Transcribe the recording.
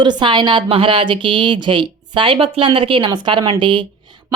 గురు సాయినాథ్ మహారాజుకి జై. సాయి భక్తులందరికీ నమస్కారం అండి.